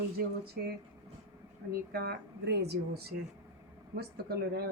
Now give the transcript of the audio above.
જેવો છે અને એક આ ગ્રે જેવો છે. મસ્ત કલર આવ્યા.